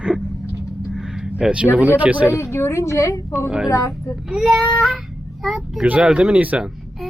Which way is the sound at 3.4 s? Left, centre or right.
Centre.